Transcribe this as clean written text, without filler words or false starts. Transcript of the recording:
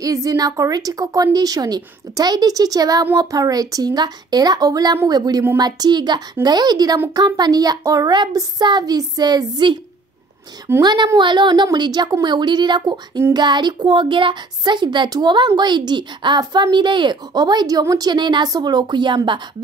Is in a critical condition. Taidi ki kye bamuoperatinga era obulamu bwe buli mu matiiga nga yeeyidira mu kampani ya Oreb Services. Mwana muwala ono mulijja kumwewuliriraku ng'ali kwogera such that woba ng'oidi famire ye oba oidi omuntu yenna yena asobola okuyamba.